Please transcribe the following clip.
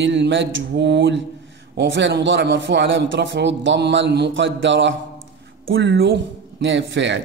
المجهول، وهو فعل مضارع مرفوع علامة رفعه الضمة المقدرة. كله نائب فاعل.